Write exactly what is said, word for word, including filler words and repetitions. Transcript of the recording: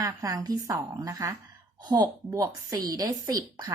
ครั้งที่สองนะคะหกบวกสี่ได้สิบค่ะ